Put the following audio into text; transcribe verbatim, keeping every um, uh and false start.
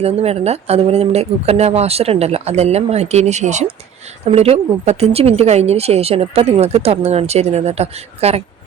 വിടണ്ട. അതുപോലെ നമ്മുടെ കുക്കറിന്റെ ആ വാഷർ ഉണ്ടല്ലോ, അതെല്ലാം മാറ്റിയതിന് ശേഷം നമ്മളൊരു മുപ്പത്തഞ്ച് മിനിറ്റ് കഴിഞ്ഞതിന് ശേഷമാണ് ഇപ്പം നിങ്ങൾക്ക് തുറന്ന് കാണിച്ചു തരുന്നത് കേട്ടോ. കറക്റ്റ്.